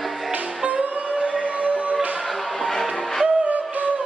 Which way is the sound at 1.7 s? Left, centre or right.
Right.